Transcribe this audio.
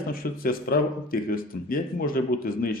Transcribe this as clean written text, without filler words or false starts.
Що це справа Антихриста. Як може бути знищена?